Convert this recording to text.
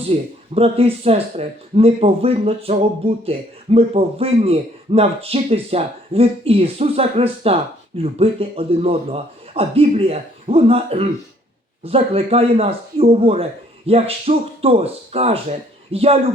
Брати і сестри, не повинно цього бути. Ми повинні навчитися від Ісуса Христа любити один одного. А Біблія, вона закликає нас і говорить, якщо хтось каже, я люблю.